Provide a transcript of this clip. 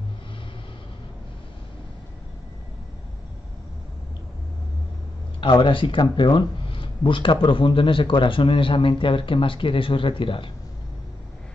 Ahora sí, campeón, busca profundo en ese corazón, en esa mente, a ver qué más quieres hoy retirar.